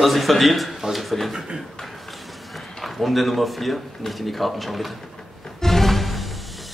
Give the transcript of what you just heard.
Hat er sich verdient? Hat er sich verdient. Runde Nummer 4. Nicht in die Karten schauen, bitte.